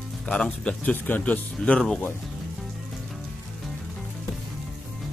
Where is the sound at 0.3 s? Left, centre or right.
Centre.